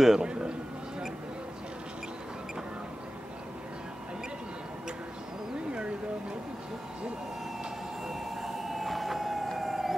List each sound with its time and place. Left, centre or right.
0.0 s a man's voice: centre
0.3 s a man's voice: right
5.7 s a sound: right
8.1 s siren: centre